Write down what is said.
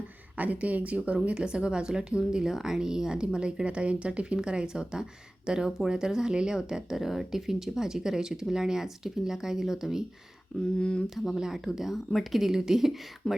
आधी ते एकजीव करून घेतलं, सगळं बाजूला ठेवून दिलं. आणि आधी मला इकडे आता यांचा टिफिन करायचा होता, तर पोळ्या तर झालेल्या होत्या, तर टिफिनची भाजी करायची होती मला. आणि आज टिफिनला काय दिलं होतं मी, थांबा मला आठवू द्या, मटकी दिली होती.